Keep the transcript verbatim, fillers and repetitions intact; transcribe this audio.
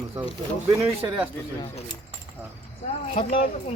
बिनविषारी असतो. हात लावायचा.